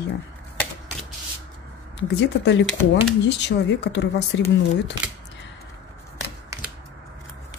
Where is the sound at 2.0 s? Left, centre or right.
Left.